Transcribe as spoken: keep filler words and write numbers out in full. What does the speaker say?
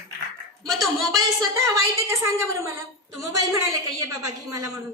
मग तो मोबाईल स्वतः वाईट आहे का सांगा बरं मला? तो मोबाईल म्हणाले का, ये बाबा घे मला म्हणून?